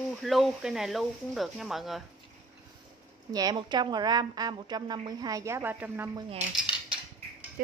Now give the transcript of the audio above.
Lu, cái này lu cũng được nha mọi người. Nhẹ 100 g, A152 giá 350 ngàn.